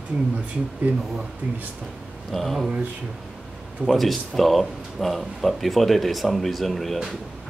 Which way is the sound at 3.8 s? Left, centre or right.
Centre.